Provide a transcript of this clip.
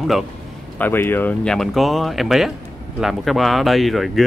Không được, tại vì nhà mình có em bé, làm một cái bar ở đây rồi ghế.